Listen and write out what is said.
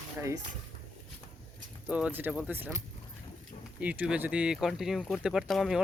Guys, তো যেটা বলতেছিলাম, ইউটিউবে যদি কন্টিনিউ করতে পারতাম আমি।